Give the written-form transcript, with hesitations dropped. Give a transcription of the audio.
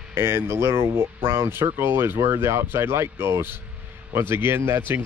And the little round circle is where the outside light goes. Once again, that's in.